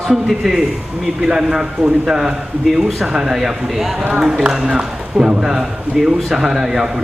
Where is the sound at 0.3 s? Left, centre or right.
Centre.